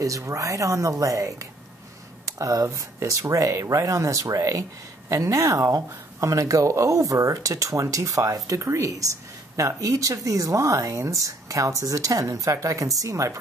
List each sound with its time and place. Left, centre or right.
0.0 s speech: right